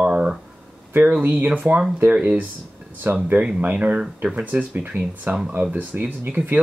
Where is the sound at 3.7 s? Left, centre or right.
Right.